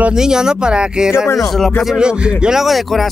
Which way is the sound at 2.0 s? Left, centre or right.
Centre.